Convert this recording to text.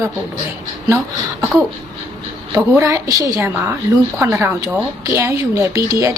တွက်ဖို့လိုတယ်နော်။အခုပဲခူးတိုင်းအရှေ့ခြမ်းမှာလူ9000ကျော် KNU နဲ့ PDF။